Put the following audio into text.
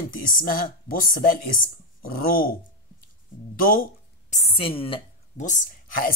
اسمها، بص بقى الاسم، rhodopsin. بص.